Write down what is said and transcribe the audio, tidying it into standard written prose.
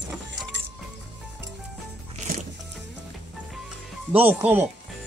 No homo.